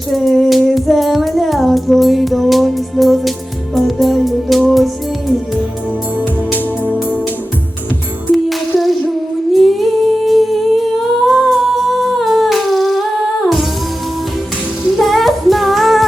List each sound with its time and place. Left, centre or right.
0.1 s music: centre
8.3 s female singing: centre
11.3 s humming: centre
14.9 s female singing: centre